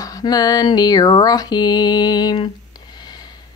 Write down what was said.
Rahmanir Rahim.